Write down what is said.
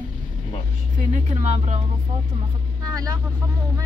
باش. فکر نکنم من برم رو فاطمه. خب. نه، حالا خب اومد.